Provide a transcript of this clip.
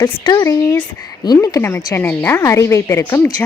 Stories. இன்றைக்கி நம்ம சேனலில் அறிவை பெருக்கும்.